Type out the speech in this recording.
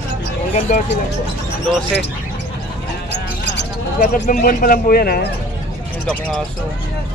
Hanggang 12 lang po. 12. Magtatatlong buwan pa lang po yan ha. Ang laking aso.